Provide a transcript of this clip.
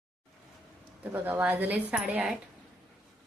तर बघा, वाजले 8:30.